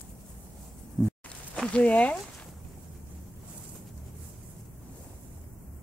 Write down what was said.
Chi gui e.